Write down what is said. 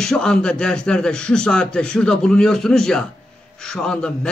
Şu anda derslerde, şu saatte, şurada bulunuyorsunuz ya, şu anda.